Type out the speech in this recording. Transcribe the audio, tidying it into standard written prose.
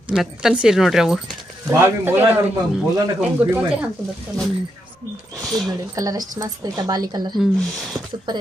ಮೆತ್ತನ್ ಸೀರೆ ನೋಡ್ರಿ ಅವು. ಇದು ನೋಡಿ, ಕಲರ್ ಎಷ್ಟು ಮಸ್ತ್ ಐತ, ಬಾಲಿ ಕಲರ್ ಸೂಪರ್.